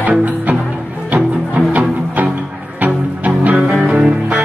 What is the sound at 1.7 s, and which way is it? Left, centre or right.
Music, right.